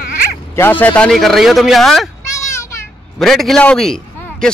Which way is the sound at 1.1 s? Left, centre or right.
Centre.